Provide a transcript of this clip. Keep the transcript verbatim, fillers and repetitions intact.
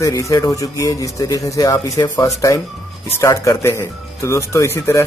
Reset हो चुकी है, जिस तरीके से आप इसे first time start करते हैं। तो दोस्तों इसी तरह।